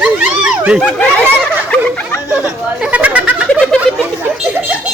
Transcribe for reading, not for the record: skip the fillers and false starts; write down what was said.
Hey.